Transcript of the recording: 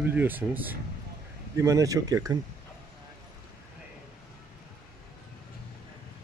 Biliyorsunuz. Limana çok yakın.